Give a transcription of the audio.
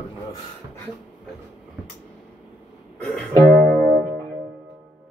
Enough.